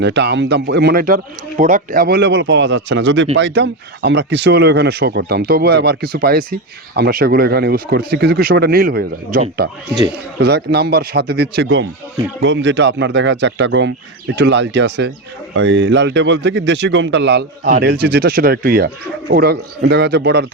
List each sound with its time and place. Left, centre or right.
0.0 s speech: right